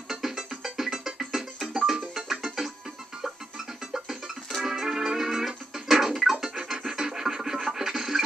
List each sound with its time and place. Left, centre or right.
0.1 s music: centre
4.6 s music: centre